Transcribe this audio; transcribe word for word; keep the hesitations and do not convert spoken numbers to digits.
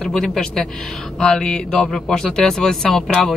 Budimpešte, ali dobro, pošto treba se vozi samo pravo.